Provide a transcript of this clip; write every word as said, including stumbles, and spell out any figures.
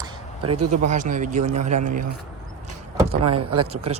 Перейду до багажного відділення, оглянемо його. Авто має електрокришку.